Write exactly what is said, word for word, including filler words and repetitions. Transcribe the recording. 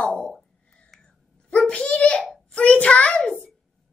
Repeat it three times.